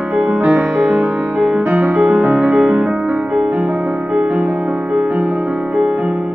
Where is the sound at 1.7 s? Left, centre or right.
Right.